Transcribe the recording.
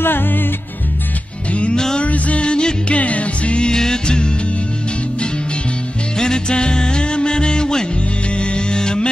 Light. Ain't no reason you can't see it too. Anytime, anywhere.